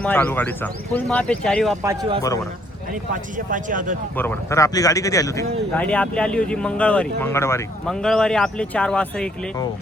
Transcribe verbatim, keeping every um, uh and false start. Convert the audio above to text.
चालू गाडीचा. फुल माप आहे चारी वा पाचवी वासरांना. बरोबर. आणि पाचीच्या पाची आदत आहे. बरोबर. तर आपली गाडी कधी आली होती? गाडी आपली आली होती मंगळवारी. मंगळवारी. मंगळवारी आपले चार वाजता ऐकले. हो.